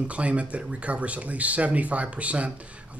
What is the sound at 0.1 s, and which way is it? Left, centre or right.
Speech, right.